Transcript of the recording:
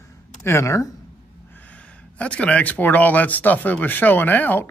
Enter. That's going to export all that stuff it was showing out.